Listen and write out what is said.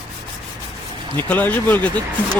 Nikelaycı bölgede Küp.